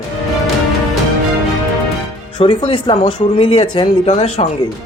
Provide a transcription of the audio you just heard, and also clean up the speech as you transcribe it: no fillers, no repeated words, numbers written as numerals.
শরীফুল ইসলামও সুর মিলিয়েছেন লিটনের সঙ্গেই।